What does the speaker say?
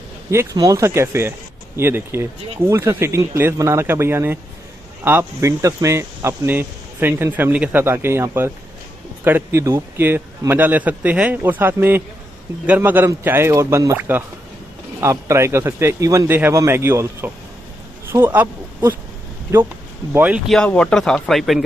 ये एक स्मॉल सा कैफ़े है, ये देखिए कूल सा सिटिंग प्लेस बना रखा है भैया ने। आप विंटर्स में अपने friends and family के साथ आके यहाँ पर कड़कती धूप के मज़ा ले सकते हैं और साथ में गर्मा गर्म चाय और बन मस्का आप ट्राई कर सकते हैं। Even they have a Maggi also. So अब उस जो बॉईल किया वाटर था फ्राई पैन के।